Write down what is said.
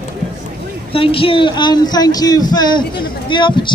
Thank you, and thank you for the opportunity.